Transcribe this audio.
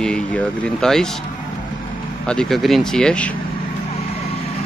Green Ties, adică Green Ieși.